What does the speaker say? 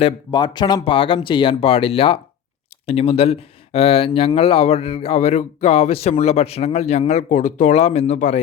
ഭക്ഷണം പാകം ചെയ്യാൻ പാടില്ല. ഇനി മുതൽ ഞങ്ങൾ അവർക്ക് ആവശ്യമുള്ള ഭക്ഷണങ്ങൾ ഞങ്ങൾ കൊടുത്തോളാം എന്ന്.